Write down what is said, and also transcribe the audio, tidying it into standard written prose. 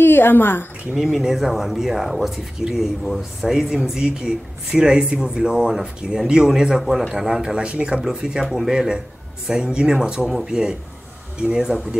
Ama Kimimi naweza waambia wasifikirie hivyo. Saizi mziki si rahisi hivyo vile wao wanafikiria. Ndio unaweza kuwa na talanta, lakini kabla ufike hapo mbele, saa ingine masomo pia inaweza kuja.